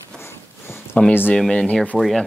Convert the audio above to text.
Let me zoom in here for you.